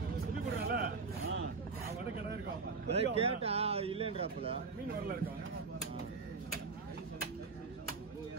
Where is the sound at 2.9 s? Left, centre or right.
Right.